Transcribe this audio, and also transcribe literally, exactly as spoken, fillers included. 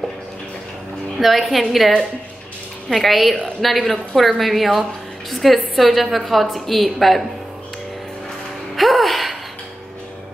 Though I can't eat it. Like I ate not even a quarter of my meal just because it's so difficult to eat, but.